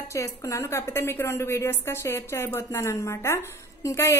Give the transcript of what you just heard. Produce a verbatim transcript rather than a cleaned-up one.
చేసుకున్నాను. కాకపోతే మీకు రెండు వీడియోస్గా షేర్ చేయబోతున్నాను అనమాట. ఇంకా.